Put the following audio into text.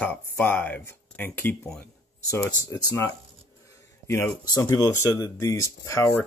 Top 5 and keep one. So it's not, you know, some people have said that these Power